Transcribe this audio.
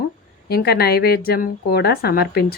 ఇంకా నైవేద్యం కూడా సమర్పించు.